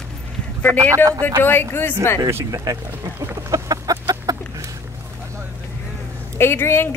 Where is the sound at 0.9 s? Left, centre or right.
Right.